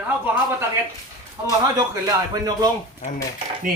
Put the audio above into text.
เฮาบ่ต้องเฮ็ดเฮาบ่เฮายกขึ้นแล้วให้เพิ่นยกลง อันนี้ นี่